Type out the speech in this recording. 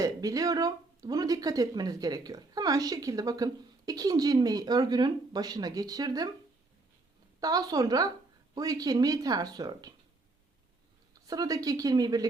Biliyorum. Bunu dikkat etmeniz gerekiyor. Hemen şu şekilde bakın. İkinci ilmeği örgünün başına geçirdim. Daha sonra bu iki ilmeği ters ördüm. Sıradaki iki ilmeği birlikte.